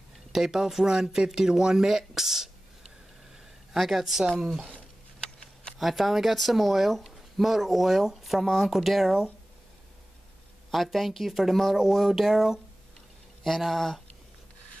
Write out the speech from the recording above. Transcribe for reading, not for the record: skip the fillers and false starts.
They both run 50 to 1 mix. I finally got some oil, motor oil, from my Uncle Daryl. I thank you for the motor oil, Daryl. And